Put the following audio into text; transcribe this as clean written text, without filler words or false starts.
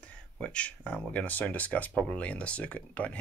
which we're going to soon discuss probably in the circuit don't